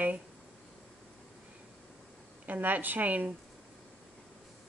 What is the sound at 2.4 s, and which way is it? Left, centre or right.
Speech, right.